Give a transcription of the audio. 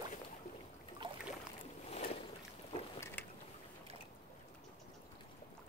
(no speech)